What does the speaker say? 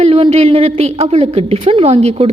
ஒன்றில் நிறுத்தி அவளுக்கு டிஃபன் வாங்கி கொடுத்து.